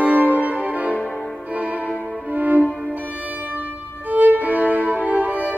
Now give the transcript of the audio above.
(no speech)